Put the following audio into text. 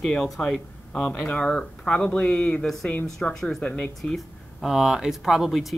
Scale type and are probably the same structures that make teeth. It's probably teeth.